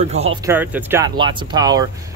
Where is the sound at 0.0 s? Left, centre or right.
Right.